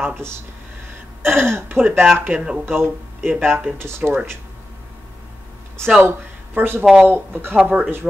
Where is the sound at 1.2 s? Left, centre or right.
Right.